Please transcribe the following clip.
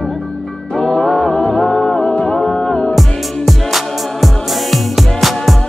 Oh, angel, angel.